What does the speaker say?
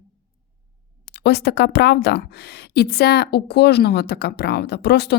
Ось така правда. І це у кожного така правда. Просто.